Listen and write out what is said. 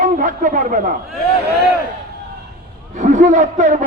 থাকতে পারবে না। শিশু দত্তের।